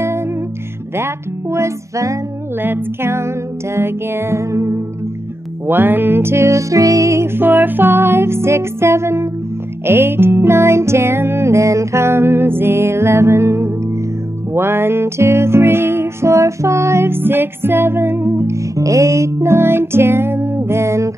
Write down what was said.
That was fun. Let's count again. 1, 2, 3, 4, 5, 6, 7, 8, 9, 10. Then comes 11. 1, 2, 3, 4, 5, 6, 7, 8, 9, 10. Then